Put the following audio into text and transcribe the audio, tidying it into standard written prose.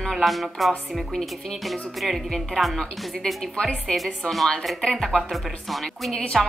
L'anno prossimo, e quindi che finite le superiori diventeranno i cosiddetti fuorisede, sono altre 34 persone. Quindi diciamo